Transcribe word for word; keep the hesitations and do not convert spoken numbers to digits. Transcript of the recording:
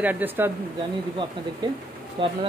অ্যাড্রেসটা জানিয়ে দিব আপনাদেরকে। তো আপনারা।